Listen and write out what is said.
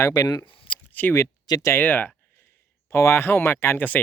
เป็นชีวิตจิตใจเลยล่ะ เพราะว่าเฮามักการเกษตร